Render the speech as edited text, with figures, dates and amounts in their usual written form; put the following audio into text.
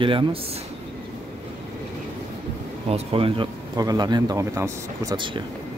Kelyapmiz. Hozir qolganlarini ham davom etamiz ko'rsatishga.